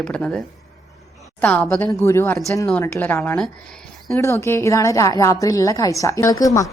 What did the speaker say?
അറിയപ്പെടുന്നത്. സ്ഥാപകൻ ഗുരു അർജൻ എന്ന് പറഞ്ഞിട്ടുള്ള ഒരാളാണ്. ഇങ്ങോട്ട് നോക്കിയേ, ഇതാണ് രാത്രിയിലുള്ള കാഴ്ച. നിങ്ങൾക്ക്.